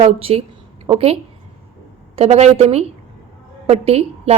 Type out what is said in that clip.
ब्लाऊजची. Okay, तर बघा इथे मी पट्टी.